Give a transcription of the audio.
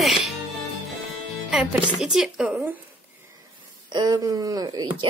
Простите. Я